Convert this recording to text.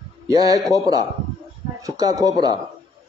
यह है खोपरा, सूखा खोपरा।